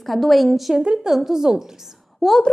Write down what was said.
Ficar doente, entre tantos outros. O outro